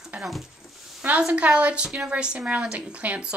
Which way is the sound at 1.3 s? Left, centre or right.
Right.